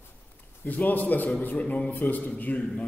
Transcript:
His last letter was written on the 1st of June,